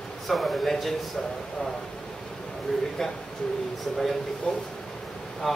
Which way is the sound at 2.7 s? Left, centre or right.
Centre.